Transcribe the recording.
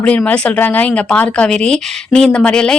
அப்படின்ற மாதிரி சொல்றாங்க. இங்க பாரு காவேரி, நீ இந்த மாதிரியெல்லாம்